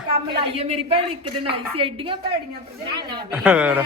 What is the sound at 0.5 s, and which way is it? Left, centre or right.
A woman's voice, centre.